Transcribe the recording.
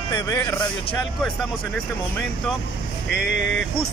TV Radio Chalco. Estamos en este momento justo.